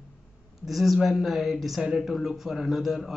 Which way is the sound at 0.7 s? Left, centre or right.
Centre.